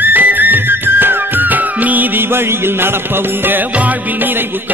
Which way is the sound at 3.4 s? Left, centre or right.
Right.